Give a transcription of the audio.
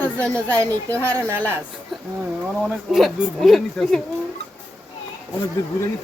জন্য যায় নিতে পারে না লাশ। হ্যাঁ, অনেক অনেক দূর ঘুরে নিতেছে, অনেক দূর ঘুরে নিতে।